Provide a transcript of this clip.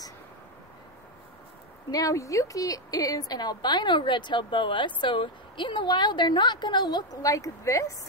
Now Yuki is an albino red-tailed boa, so in the wild they're not gonna look like this.